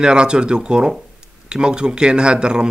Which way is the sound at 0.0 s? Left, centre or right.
Centre.